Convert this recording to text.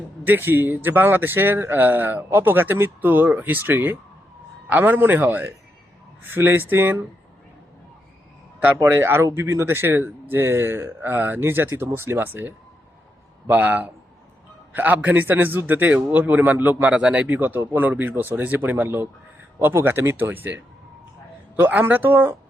দেখি যে বাংলাদেশের অপঘাতে মৃত্যুর হিস্ট্রি, আমার মনে হয় ফিলিস্তিন, তারপরে আরো বিভিন্ন দেশের যে নির্যাতিত মুসলিম আছে, বা আফগানিস্তানের যুদ্ধেতে ওই পরিমাণ লোক মারা যায় নাই বিগত 15-20 বছরে যে পরিমাণ লোক অপঘাতে মৃত্যু হয়েছে। তো আমরা তো